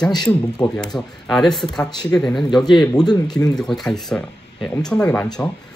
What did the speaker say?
가장 쉬운 문법이야. 그래서 rs 다 치게 되면 여기에 모든 기능들이 거의 다 있어요. 예, 엄청나게 많죠.